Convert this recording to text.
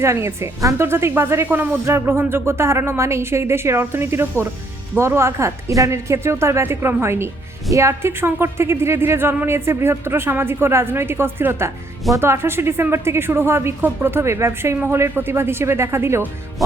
জানিয়েছে। আন্তর্জাতিক বাজারে কোনো মুদ্রার গ্রহণযোগ্যতা হারানো মানেই সেই দেশের অর্থনীতির ওপর বড় আঘাত। ইরানের ক্ষেত্রেও তার ব্যতিক্রম হয়নি। এই আর্থিক সংকট থেকে ধীরে ধীরে জন্ম নিয়েছে বৃহত্তর সামাজিক ও রাজনৈতিক অস্থিরতা। গত 28শে ডিসেম্বর থেকে শুরু হওয়া বিক্ষোভ প্রথমে ব্যবসায়ী মহলের প্রতিবাদ হিসেবে দেখা দিলেও।